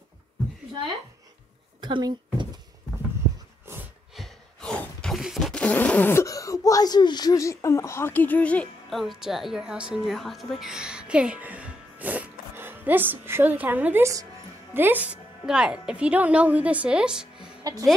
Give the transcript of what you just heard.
Josiah? Coming. Why is there a jersey? Hockey jersey? Oh, it's at your house and your hockey play. Okay. This, show the camera this. This guy, if you don't know who this is, this.